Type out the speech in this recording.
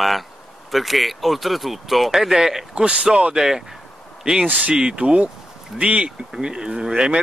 Perché oltretutto... Ed è custode in situ di